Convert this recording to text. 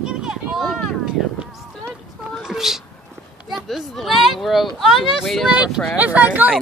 This is the one you wrote. You waited for forever. If I go